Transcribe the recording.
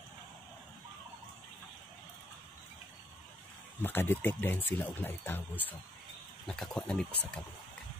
Makadetect din sila og naay tawo, so nakakuha na mi usa ka buok.